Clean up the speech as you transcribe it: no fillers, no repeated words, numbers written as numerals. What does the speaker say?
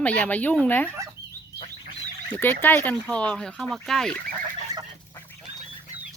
อย่ามายุ่งนะ อยู่ใกล้ๆกันพออย่าเข้ามาใกล้